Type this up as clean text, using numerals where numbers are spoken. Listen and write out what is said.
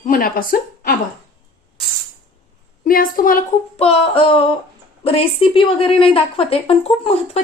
मनापासून आभार. मी आज तुम्हाला खूप रेसिपी वगैरे नाही दाखवते, पण खूप महत्त्वाची.